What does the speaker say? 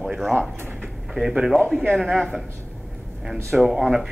Later on. Okay, but it all began in Athens. And so on a